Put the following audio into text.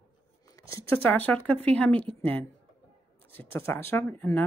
16 كم فيها من 2؟ 16 لأن.